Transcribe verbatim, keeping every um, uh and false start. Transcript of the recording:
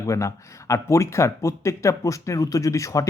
না। আর পরীক্ষার প্রত্যেকটা প্রশ্নের উত্তর যদি সঠিক।